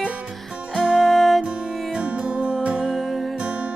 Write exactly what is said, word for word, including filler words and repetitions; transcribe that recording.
anymore.